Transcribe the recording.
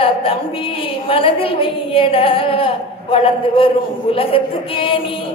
தம்பி மனதில் வையடா, வளர்ந்து வரும் உலகத்துக்கே நீ.